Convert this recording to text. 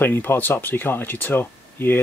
Cleaning parts up so you can't actually tell. Yeah,